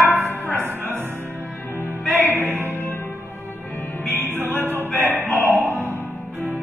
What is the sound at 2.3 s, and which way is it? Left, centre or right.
Music, right.